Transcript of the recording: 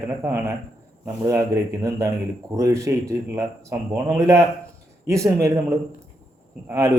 കാണാൻ നമ്മൾ ആഗ്രഹിക്കുന്നത് എന്താണെങ്കിൽ ഖുറേഷിയായിട്ടുള്ള സംഭവമാണ് നമ്മളിൽ ഈ സിനിമയിൽ നമ്മൾ.